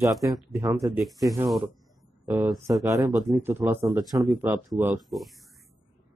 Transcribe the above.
जाते हैं तो ध्यान से देखते हैं और सरकारें बदली तो थोड़ा संरक्षण भी प्राप्त हुआ उसको।